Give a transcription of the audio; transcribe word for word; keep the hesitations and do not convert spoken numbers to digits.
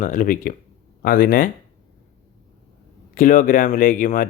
ലഭിക്കും. അതിനെ കിലോഗ്രാമിലേക്ക് മാറ്റി.